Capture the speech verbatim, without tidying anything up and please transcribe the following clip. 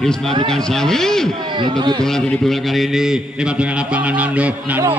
Risma berikan Sawir yang bagi bola jadi bola kali ini lewat tengah lapangan Nando Nando.